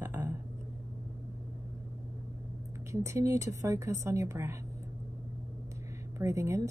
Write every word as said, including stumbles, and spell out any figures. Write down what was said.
Earth. Continue to focus on your breath, breathing in.